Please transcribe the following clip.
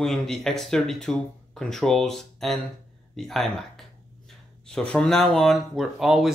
Between the X32 controls and the iMac. So from now on, we're always